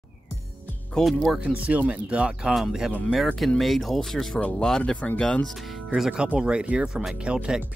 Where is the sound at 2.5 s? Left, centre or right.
Centre.